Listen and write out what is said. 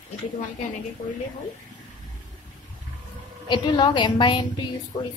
এইটো তোমালোকে এনেকৈ কৰিলেই হ'ল। এইটো লগ এম বাই এনটো ইউজ কৰিছোঁ।